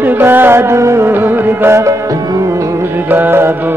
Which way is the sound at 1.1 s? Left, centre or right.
Right.